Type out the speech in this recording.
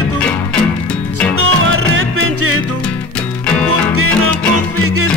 Estou arrependido porque não consegui.